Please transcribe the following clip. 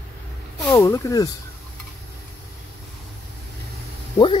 Oh, look at this. What?